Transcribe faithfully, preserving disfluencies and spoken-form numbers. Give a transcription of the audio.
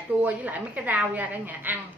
Chua với lại mấy cái rau ra cả nhà ăn.